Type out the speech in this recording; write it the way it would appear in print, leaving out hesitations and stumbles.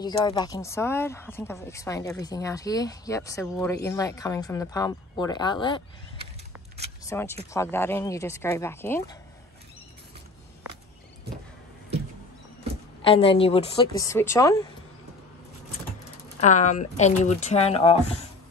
You go back inside. I think I've explained everything out here. Yep, so water inlet coming from the pump, water outlet. So once you plug that in, you just go back in. And then you would flick the switch on, and you would turn off.